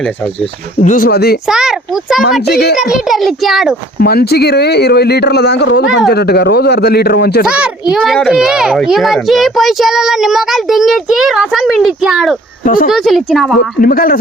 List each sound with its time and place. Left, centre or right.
0.8 s speech: left
1.5 s a child's voice: centre
2.4 s speech: left
2.7 s a child's voice: centre
4.0 s speech: left
7.4 s a child's voice: centre
12.6 s speech: left
12.9 s a child's voice: centre
13.8 s speech: left